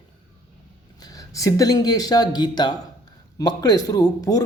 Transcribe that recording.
ಸಿದ್ಧಲಿಂಗೇಶ ಗೀತಾ. ಮಕ್ಕಳ ಹೆಸರು.